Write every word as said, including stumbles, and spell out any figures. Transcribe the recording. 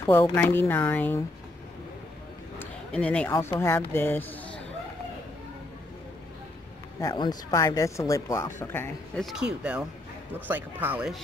twelve ninety-nine. And then they also have this. That one's five. That's a lip gloss, okay. It's cute though. Looks like a polish.